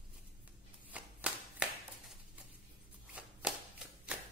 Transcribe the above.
(no speech)